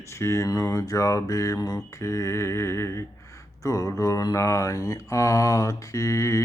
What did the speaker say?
ছিনু যবে মুখে তোলো নাই আঁখি।